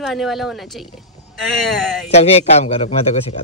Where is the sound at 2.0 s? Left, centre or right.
Centre.